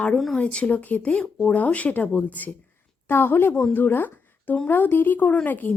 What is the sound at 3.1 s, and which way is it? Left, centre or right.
Speech, left.